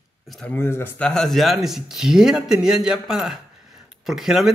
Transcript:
Están muy desgastadas ya, ni siquiera tenían ya para... Porque generalmente